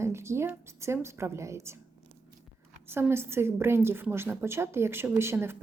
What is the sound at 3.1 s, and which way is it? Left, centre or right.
A woman's voice, right.